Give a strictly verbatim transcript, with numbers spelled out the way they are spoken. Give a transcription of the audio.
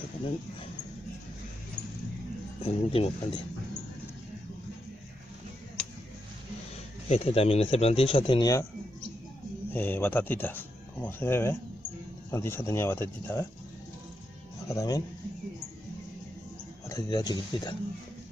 Poner el último plantín. Este también, este plantín ya tenía eh, batatitas, como se ve, ¿ves? Este plantín ya tenía batatitas, ¿ves? Acá también, batatita chiquitita.